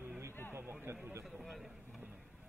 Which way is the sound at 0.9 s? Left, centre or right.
Right.